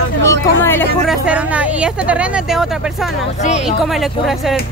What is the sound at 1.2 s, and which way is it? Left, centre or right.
Speech, centre.